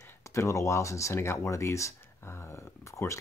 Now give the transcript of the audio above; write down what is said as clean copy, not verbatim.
It's been a little while since sending out one of these. Of course,